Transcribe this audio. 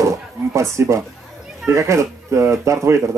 Спасибо. И какая-то Дарт Вейдер, да?